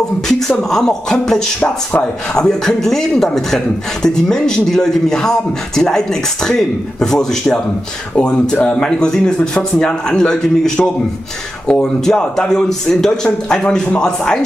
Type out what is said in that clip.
Einen Pieks am Arm auch komplett schmerzfrei, aber ihr könnt Leben damit retten, denn die Menschen, die Leukämie haben, die leiden extrem, bevor sie sterben, und meine Cousine ist mit 14 Jahren an Leukämie gestorben. Und ja, da wir uns in Deutschland einfach nicht vom Arzt